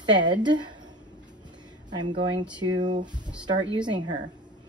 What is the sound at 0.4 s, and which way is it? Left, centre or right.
Speech, centre.